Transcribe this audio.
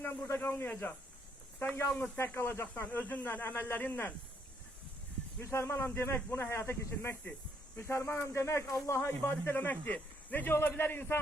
Burada qalmayacaq. Sən yalnız tək qalacaqsan özünlə, əməllərinlə. Müsəlmanam demək bunu həyata keçirməkdir. Müsəlmanam demək Allaha ibadət eləməkdir. Necə ola bilər insan?